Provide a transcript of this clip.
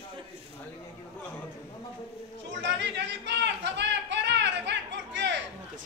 Sulla linea di porta, vai a parare, fai il portiere!